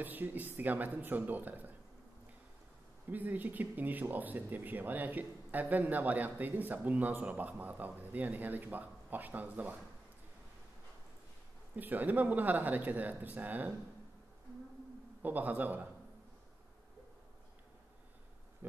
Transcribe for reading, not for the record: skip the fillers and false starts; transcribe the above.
Ki, istiqamətini çöndü o tərəfə. Biz deyirik ki, keep initial offset deyə bir şey var. Yəni ki, əvvəl nə variantda idinsə, bundan sonra baxmağa davam edir. Yəni hələ ki, bax, başlanğıcda bax. Vəsə, indi mən bunu hara hərəkət elətdirsəm, o baxacaq ora.